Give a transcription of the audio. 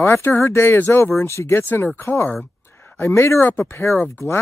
After her day is over and she gets in her car, I made her up a pair of